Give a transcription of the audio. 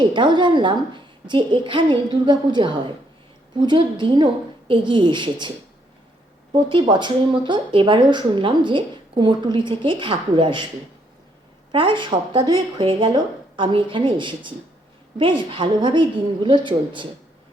এটাও জানলাম যে এখানে দুর্গাপূজা হয়, পুজোর দিনও এগিয়ে এসেছে। প্রতি বছরের মতো এবারেও শুনলাম যে কুমোরটুলি থেকেই ঠাকুর আসবে। প্রায় সপ্তাহ দুয়েক হয়ে গেল আমি এখানে এসেছি। বেশ ভালোভাবেই দিনগুলো চলছে।